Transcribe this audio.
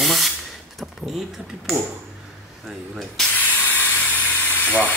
Eita porra. Eita, pipoco. Aí, moleque. Ó.